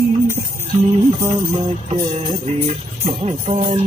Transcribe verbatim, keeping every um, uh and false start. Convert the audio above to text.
നി പ മ ഗ രി മ പ.